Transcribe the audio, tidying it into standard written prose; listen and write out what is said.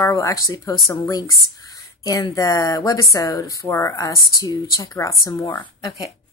Will actually post some links in the webisode for us to check her out some more. Okay.